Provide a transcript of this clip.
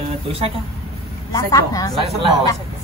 Túi xách á. Lá sách hả? Lá sách.